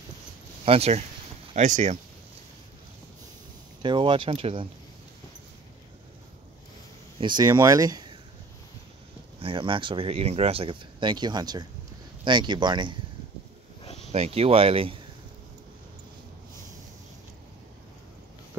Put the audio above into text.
Hunter, I see him. Okay, we'll watch Hunter then. You see him, Wiley? I got Max over here eating grass. Thank you, Hunter. Thank you, Barney. Thank you, Wiley.